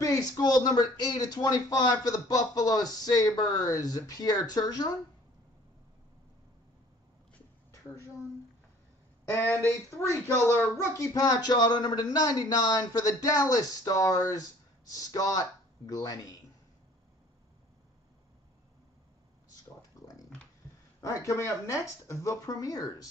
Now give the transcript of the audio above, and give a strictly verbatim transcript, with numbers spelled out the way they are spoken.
Base gold number eight of twenty-five for the Buffalo Sabres, Pierre Turgeon. Turgeon. And a three-color rookie patch auto number to ninety-nine for the Dallas Stars, Scott Glennie. Scott Glennie. All right, coming up next, the Premiers.